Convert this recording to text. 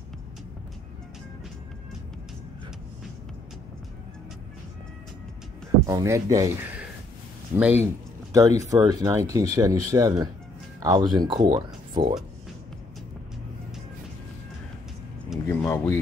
On that day, May 31st, 1977, I was in court for it. Let me get my weed.